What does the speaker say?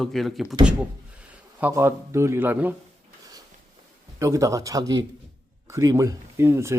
여기 이렇게 붙이고 화가 늘 일하면 여기다가 자기 그림을 인쇄.